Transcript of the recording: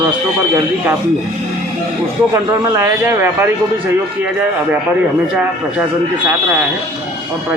रस्तों पर गर्दी काफ़ी है, उसको कंट्रोल में लाया जाए, व्यापारी को भी सहयोग किया जाए। व्यापारी हमेशा प्रशासन के साथ रहा है और।